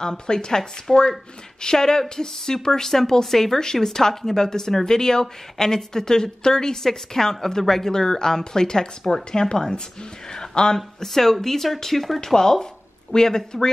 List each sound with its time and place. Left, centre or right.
0.0 s a woman's voice: centre